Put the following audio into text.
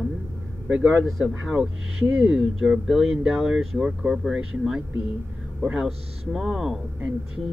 Regardless of how huge or billion dollars your corporation might be, or how small and